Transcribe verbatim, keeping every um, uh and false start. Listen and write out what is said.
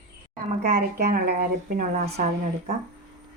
നമുക്ക് അരയ്ക്കാനുള്ള അരപ്പിനുള്ള ആ സാധനം എടുക്കാം.